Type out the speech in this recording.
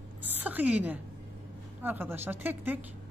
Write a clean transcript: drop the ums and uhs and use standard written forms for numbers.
Sık iğne. Arkadaşlar tek tek.